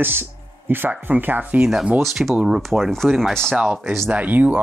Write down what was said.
This effect from caffeine that most people will report, including myself, is that you